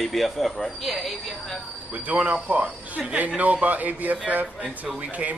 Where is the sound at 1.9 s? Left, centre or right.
Right.